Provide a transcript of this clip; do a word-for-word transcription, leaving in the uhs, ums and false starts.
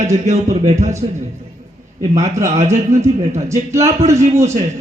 જગ્યા ઉપર બેઠા છે ને, એ માત્ર આજે જ નથી બેઠા, જેટલા પણ જીવો છે.